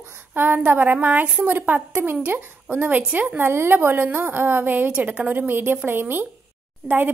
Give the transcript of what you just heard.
എന്താ പറയുക, മാക്സിമം ഒരു 10 മിനിറ്റ് ഒന്ന് വെച്ച് നല്ലപോലെ ഒന്ന് വേവിച്ചെടുക്കണം ഒരു മീഡിയം ഫ്ലെയിമിൽ. അതായത്.